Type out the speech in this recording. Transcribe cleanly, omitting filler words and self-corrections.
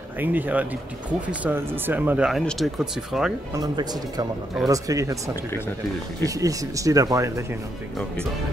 Eigentlich, aber die Profis, da ist ja immer der eine stellt kurz die Frage und dann wechselt die Kamera. Aber das kriege ich jetzt natürlich nicht hin. Ich stehe dabei, lächeln und winken. Okay. So.